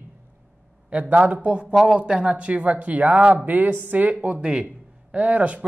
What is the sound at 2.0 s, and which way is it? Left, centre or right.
Speech, right.